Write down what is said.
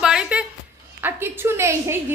বাড়িতে আর কিচ্ছু নেই। এই।